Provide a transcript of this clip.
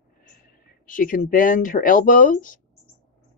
She can bend her elbows.